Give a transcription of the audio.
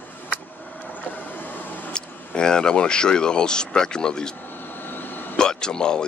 And I want to show you the whole spectrum of these butt tamales.